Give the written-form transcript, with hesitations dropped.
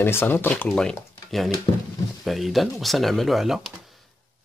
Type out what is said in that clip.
يعني سنترك ال line يعني بعيدا وسنعمل على.